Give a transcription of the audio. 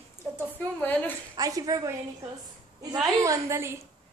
Eu tô filmando. Ai, que vergonha, Nicolas. Ele tá filmando dali.